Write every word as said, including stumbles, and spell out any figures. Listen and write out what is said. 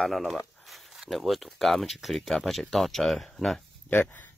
Nó nó mà nếu vô tụ cá mình chỉ khởi cá phải chạy to trời nè.